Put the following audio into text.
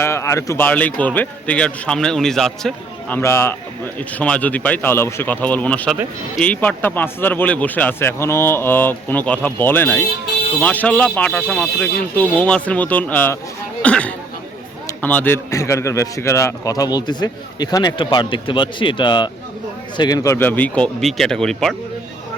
আর একটু বাড়লেই করবে। ঠিক একটু সামনে উনি যাচ্ছে, আমরা একটু সময় যদি পাই তাহলে অবশ্যই কথা বলবো ওনার সাথে। এই পাটটা 5000 বলে বসে আছে, এখনও কোনো কথা বলে নাই। তো মার্শাল্লাহ পাট আসা মাত্রই কিন্তু মৌমাছির মতন আমাদের এখানকার ব্যবসায়িকরা কথা বলতেছে। এখানে একটা পাট দেখতে পাচ্ছি, এটা সেকেন্ড কর বা B category পাট।